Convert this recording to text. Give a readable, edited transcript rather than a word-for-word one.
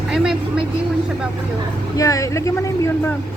Ay, may bihon siya, baboy, oh. Yeah, lagyan mo na yung bihon ba?